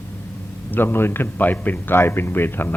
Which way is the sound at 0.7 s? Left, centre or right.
Left.